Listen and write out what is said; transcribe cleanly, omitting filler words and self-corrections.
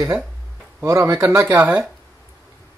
है। और हमें करना क्या है,